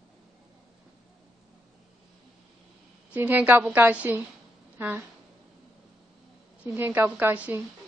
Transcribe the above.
今天高不高兴？啊？今天高不高兴？